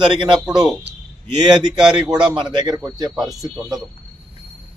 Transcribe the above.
జరిగినప్పుడు ఏ అధికారి కూడా మన దగ్గరకు వచ్చే పరిస్థితి ఉండదు.